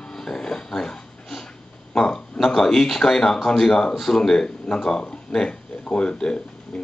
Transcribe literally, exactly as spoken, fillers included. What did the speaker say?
えー、なんや、まあなんかいい機会な感じがするんで、なんかね、こう言って。